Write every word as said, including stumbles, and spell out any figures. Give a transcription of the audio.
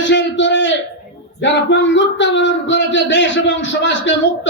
দেশের তরে যারা পঙ্গুত্ব বরণ করেছে, দেশ এবং সমাজকে মুক্ত।